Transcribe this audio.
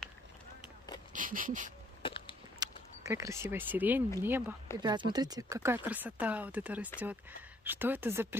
Какая красивая сирень, небо. Ребят, смотрите, какая красота вот это растет. Что это за